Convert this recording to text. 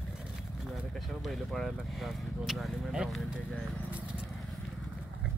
अरे कशाला बैल पाळायला लागतात? आपली दोन झाली म्हणजे धावणे त्याच्या आईला.